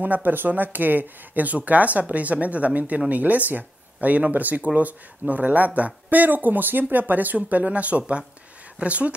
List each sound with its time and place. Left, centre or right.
0.0 s speech: right